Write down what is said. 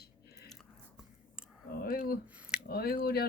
어이구, 어이구, 우리.